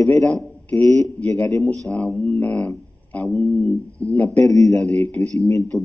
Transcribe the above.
Asevera que llegaremos a una pérdida de crecimiento.